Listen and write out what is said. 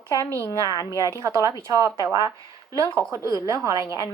แค่มีงานมีอะไรที่เขาต้องรับผิดชอบ แต่ว่าเรื่องของคนอื่นเรื่องของอะไรเงี้ยแอน